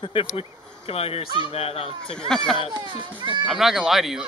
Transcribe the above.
If we come out here and see Matt taking a crap. I'm not gonna lie to you.